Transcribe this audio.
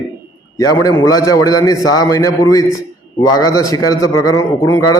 यामुळे मुलाच्या वडिलांनी 6 महिन्यापूर्वीच वाघाचा शिकारीचं प्रकरण उकरून काढत.